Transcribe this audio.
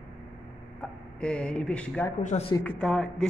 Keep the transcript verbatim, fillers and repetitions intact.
é, investigar, que eu já sei que está.